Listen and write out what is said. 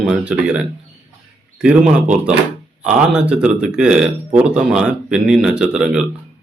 மகிழ்ச்சியடைகிறேன். திருமண பொருத்தம். ஆண் நட்சத்திரத்துக்கு பொருத்தமான பெண்ணின் நட்சத்திரங்கள்.